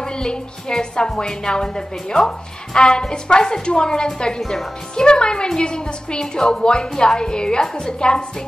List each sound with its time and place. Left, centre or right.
0.0 s a woman's voice: centre
4.4 s speech: centre
4.9 s a woman's voice: left